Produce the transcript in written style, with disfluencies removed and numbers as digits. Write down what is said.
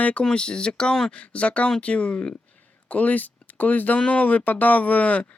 Якомусь з аккаунтів колись давно випадав.